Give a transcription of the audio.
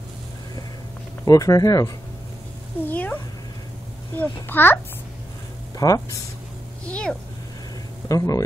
What can I have? You? You pops? Pops? You. I don't know what